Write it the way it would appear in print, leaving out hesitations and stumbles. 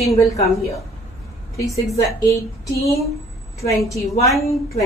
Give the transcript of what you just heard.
Will come here. 3 6 18, 21,